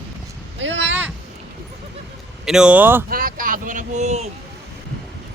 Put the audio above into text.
ไม่มา ไอ้หนู ท่าอากาศสุวรรณภูมิ